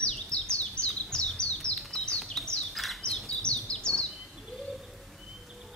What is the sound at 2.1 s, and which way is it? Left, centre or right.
Bird, centre.